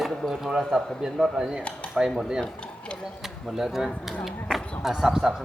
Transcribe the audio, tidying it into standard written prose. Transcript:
เบอร์โทรศัพท์ทะเบียนรถอะไรเนี่ยไปหมดหรือยัง หมดแล้วค่ะ หมดแล้วใช่ไหม อ่ะสับสับ